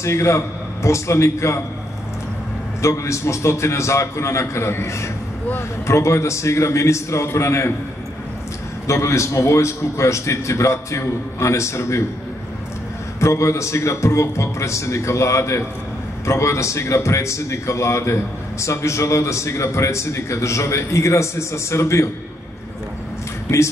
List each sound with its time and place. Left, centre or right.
0.0 s a man's voice: left
2.8 s a man's voice: left
8.8 s a man's voice: left
13.2 s a man's voice: left